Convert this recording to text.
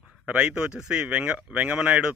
రైతు వచ్చేసి వెంగమనాయుడు.